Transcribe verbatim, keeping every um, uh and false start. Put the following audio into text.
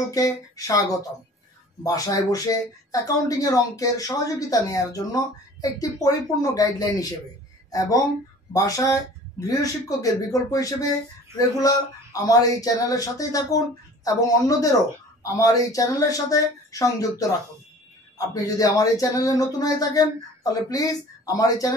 সকলকে স্বাগতম। বাসায় বসে অ্যাকাউন্টিংয়ের অঙ্কের সহযোগিতা নেওয়ার জন্য একটি পরিপূর্ণ গাইডলাইন হিসেবে এবং বাসায় গৃহশিক্ষকের বিকল্প হিসেবে রেগুলার আমার এই চ্যানেলের সাথেই থাকুন এবং অন্যদেরও আমার এই চ্যানেলের সাথে সংযুক্ত রাখুন। আপনি যদি আমার এই চ্যানেলে নতুন হয়ে থাকেন, তাহলে প্লিজ আমার এই চ্যানেল।